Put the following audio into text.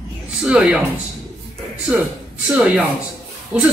这样子，这样子，不是。